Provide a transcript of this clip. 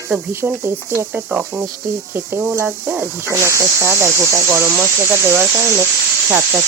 তো ভীষণ টেস্টি একটা টক মিষ্টি খেতেও লাগবে আর ভীষণ একটা স্বাদ। আর গোটা গরম মশলাটা দেওয়ার কারণে স্বাদটা।